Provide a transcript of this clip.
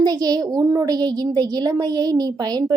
குழந்தையே, உன்னுடைய இந்த இளமையை நீ பயன்படுத்தி.